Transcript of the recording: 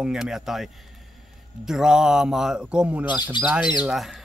Ongelmia tai draamaa kommunilaisten välillä.